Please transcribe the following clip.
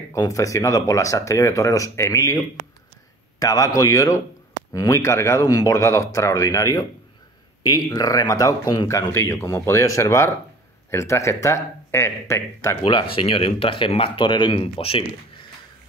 Confeccionado por la sastrería de toreros Emilio, tabaco y oro, muy cargado, un bordado extraordinario y rematado con canutillo. Como podéis observar, el traje está espectacular, señores, un traje más torero imposible.